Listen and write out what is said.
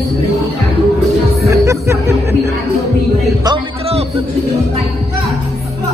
ដូមីក្រូ។